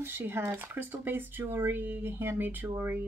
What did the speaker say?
She has crystal-based jewelry, handmade jewelry.